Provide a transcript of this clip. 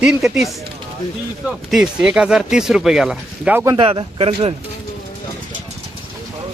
3 का 30? 30. 1030 रुपये गेला. गाव कोणता दादा? करंज.